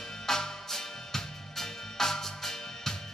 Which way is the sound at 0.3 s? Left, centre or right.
Centre.